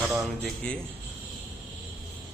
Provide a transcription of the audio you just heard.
আমি দেখি।